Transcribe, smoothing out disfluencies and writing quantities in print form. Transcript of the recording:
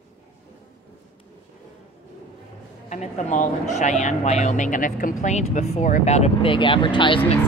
I'm at the mall in Cheyenne, Wyoming, and I've complained before about a big advertisement.